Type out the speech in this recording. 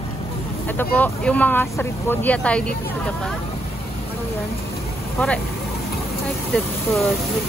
Ito po, yung mga street food. Diya tayo dito sa Japan. So, yan. Correct. Like the food.